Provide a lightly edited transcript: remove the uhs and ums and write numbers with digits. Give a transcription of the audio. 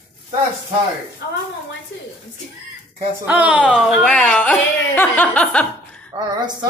That's tight. Oh, I want one too. I'm just kidding. Casanova. Oh, wow. Yes. Oh, that's tight.